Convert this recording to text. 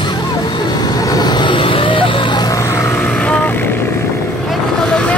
Oh.